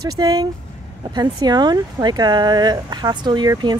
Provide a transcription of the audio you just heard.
We're staying, a pension, like a hostel European